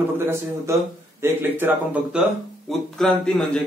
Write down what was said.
फक्त कसं होतं, एक लेक्चर आपण फक्त उत्क्रांती म्हणजे.